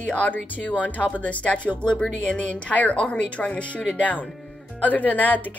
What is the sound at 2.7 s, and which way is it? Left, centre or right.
Speech, left.